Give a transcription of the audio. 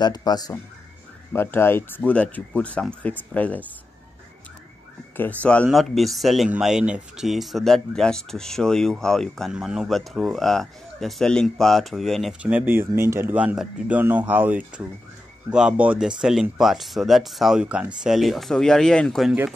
That person, but it's good that you put some fixed prices. Okay, so I'll not be selling my NFT, so that just to show you how you can maneuver through the selling part of your NFT. Maybe you've minted one but you don't know how to go about the selling part, so that's how you can sell it. So we are here in CoinGecko.